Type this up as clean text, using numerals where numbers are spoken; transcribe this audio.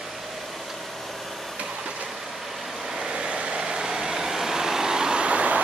(no speech)